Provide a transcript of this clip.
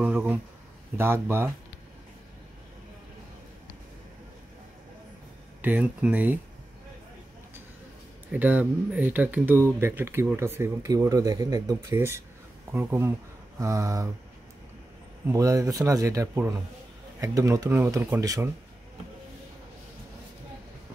কোনো রকম দাগ বা ডেন্ট নেই। এটা কিন্তু ব্যাকলাইট কিবোর্ড আছে এবং কিবোর্ডও দেখেন একদম ফ্রেশ, কোনোরকম বোঝা যেতেছে না যে এটা পুরনো, একদম নতুনের মতন কন্ডিশন।